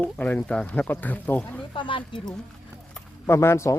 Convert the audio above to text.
อะไรต่างๆ แล้วก็เติบโต อันนี้ประมาณกี่ถุง ประมาณ